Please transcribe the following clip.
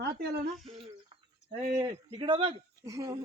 आत याला ना. ए, तिकडं बघ.